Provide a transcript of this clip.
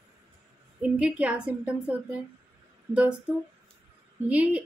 इनके क्या सिम्टम्स होते हैं दोस्तों? ये